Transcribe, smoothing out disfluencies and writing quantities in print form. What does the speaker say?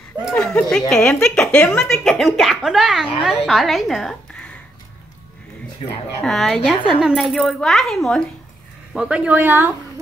Tiết kiệm, tiết kiệm, tiết kiệm cạo đó ăn đó, khỏi lấy nữa. À, Giáng sinh hôm nay vui quá hay muội? Muội có vui không?